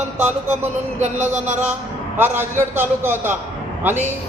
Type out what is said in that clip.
तालुका म्हणून गणला जाणारा हा राजगड तालुका होता आणि.